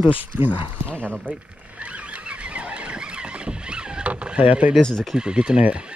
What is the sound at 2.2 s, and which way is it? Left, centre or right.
Horse, right.